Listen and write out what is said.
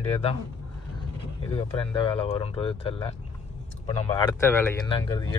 வேண்டியதுதான். இதுக்கப்புறம் எந்த வேலை வரும்ன்றது தெரில. இப்போ நம்ம அடுத்த வேலை என்னங்கிறது.